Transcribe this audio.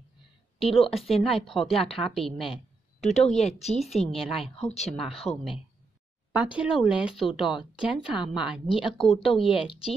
ဒီလိုအစဉ်လိုက်ဖော်ပြထားပေမဲ့သူတို့ရဲ့ကြီးစဉ်ငယ်လိုက်ဟုတ်ချင်မှဟုတ်မယ်။ဘာဖြစ်လို့လဲဆိုတော့ကျမ်းစာမှာညီအကိုတို့ရဲ့ကြီး